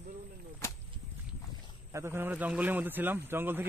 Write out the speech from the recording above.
এতক্ষণ আমরা জঙ্গলের মধ্যে ছিলাম, জঙ্গল থেকে।